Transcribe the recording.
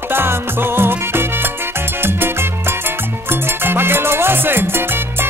Tanto. Pa' que lo gocen.